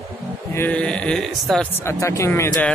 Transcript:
He starts attacking me there.